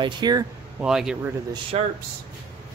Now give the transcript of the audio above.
Right here while I get rid of the sharps.